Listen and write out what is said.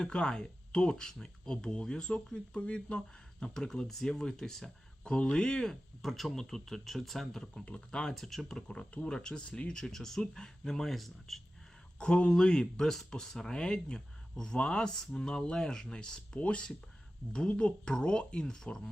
Виникає точний обов'язок, відповідно, наприклад, з'явитися, коли, причому тут чи центр комплектації, чи прокуратура, чи слідчий, чи суд, не має значення. Коли безпосередньо вас в належний спосіб було проінформовано.